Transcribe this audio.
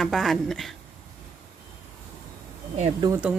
บ้าน แอบดูตรง